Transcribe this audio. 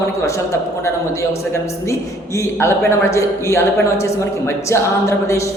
మనకి వర్షాలు తప్పకుండా నమోదయ్యే అవకాశం కనిపిస్తుంది. ఈ అల్పపీడనం వచ్చేసి మనకి మధ్య ఆంధ్రప్రదేశ్.